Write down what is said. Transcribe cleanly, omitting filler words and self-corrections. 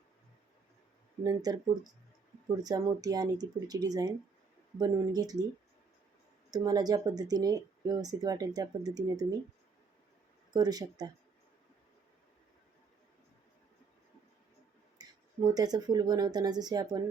नंतर पुढचा मोती आणि ती पुढची डिझाईन बनवून घेतली. तुम्हाला ज्या पद्धतीने व्यवस्थित वाटेल त्या पद्धतीने तुम्ही करू शकता. मोत्याचं फूल बनवताना जसे आपण